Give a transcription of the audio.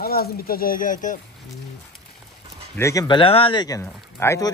Hammasini bitta joyga, aka. Lekin bilaman, lekin aytib.